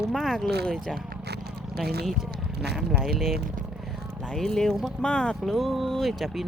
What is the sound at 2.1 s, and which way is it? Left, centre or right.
Speech, centre.